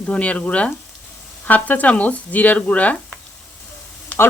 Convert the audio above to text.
ধনিয়ার গুঁড়া, হাফ চা চামচ জিরার গুঁড়া, অল্প।